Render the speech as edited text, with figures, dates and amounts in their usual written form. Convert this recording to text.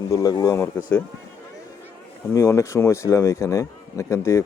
সুন্দর লাগলো আমার কাছে। আমি অনেক সময় ছিলাম এখানে, এখান থেকে।